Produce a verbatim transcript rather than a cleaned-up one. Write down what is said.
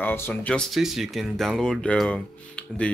Uh, some justice, you can download uh, the.